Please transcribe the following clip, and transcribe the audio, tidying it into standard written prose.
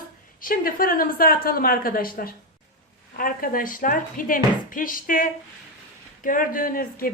Şimdi fırınımıza atalım arkadaşlar. Arkadaşlar, pidemiz pişti. Gördüğünüz gibi.